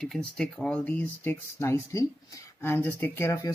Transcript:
You can stick all these sticks nicely and just take care of your.